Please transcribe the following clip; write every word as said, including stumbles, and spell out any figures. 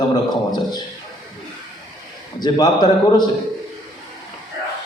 আমরা ক্ষমা চাচ্ছি। যে পাপ তারা করেছে।